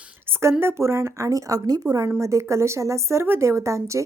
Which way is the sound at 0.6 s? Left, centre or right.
Right.